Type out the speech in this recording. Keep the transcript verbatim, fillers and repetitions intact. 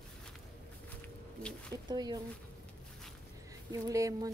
Ito yung yung lemon.